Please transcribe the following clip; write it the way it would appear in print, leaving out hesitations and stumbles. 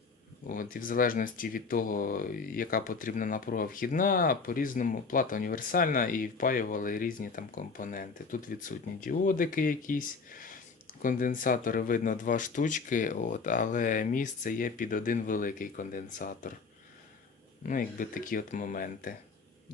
От, і в залежності від того, яка потрібна напруга вхідна, по-різному плата універсальна, і впаювали різні там компоненти. Тут відсутні діодики якісь, конденсатори видно два штучки, от, але місце є під один великий конденсатор. Ну, якби такі от моменти.